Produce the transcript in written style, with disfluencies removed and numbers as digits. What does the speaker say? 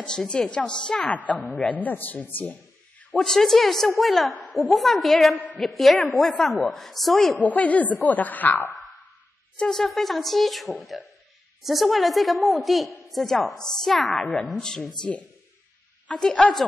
持戒叫下等人的持戒。我持戒是为了我不犯别人，别人不会犯我，所以我会日子过得好，这个是非常基础的，只是为了这个目的，这叫下人持戒。第二种。